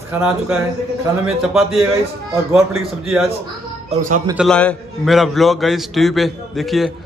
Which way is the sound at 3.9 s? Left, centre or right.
Right.